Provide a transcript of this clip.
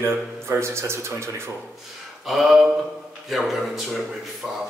A very successful 2024. Yeah, we're going into it with